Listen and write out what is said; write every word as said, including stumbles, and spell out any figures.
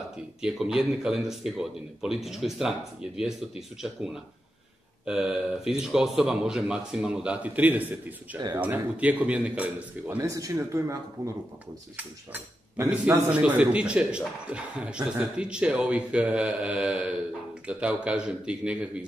Tijekom jedne kalendarske godine političkoj stranci je dvjesto tisuća kuna. E, fizička osoba može maksimalno dati trideset tisuća kuna E, ali- u tijekom jedne kalendarske godine. A meni se čini da tu ima jako puno rupa koje se iskorištavaju. Mene Pa mislim, što nas zanimaju rupe. se tiče, što se tiče ovih, e, da tako kažem, tih nekakvih